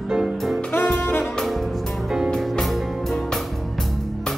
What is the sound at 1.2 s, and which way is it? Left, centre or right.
Music, centre.